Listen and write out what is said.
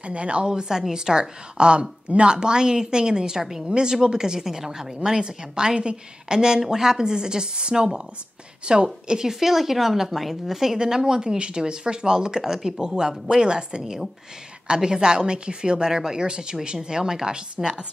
And then all of a sudden you start not buying anything, and then you start being miserable because you think, I don't have any money, so I can't buy anything. And then what happens is it just snowballs. So if you feel like you don't have enough money, the number one thing you should do is, first of all, look at other people who have way less than you, because that will make you feel better about your situation and say, oh my gosh, it's